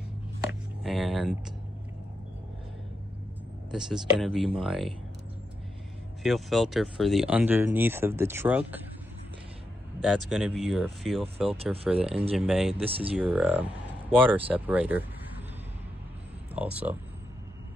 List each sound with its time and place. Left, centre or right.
0.8 s speech: centre
3.7 s speech: centre
6.2 s speech: centre
10.3 s speech: centre
11.4 s speech: centre
11.8 s speech: centre
16.5 s speech: centre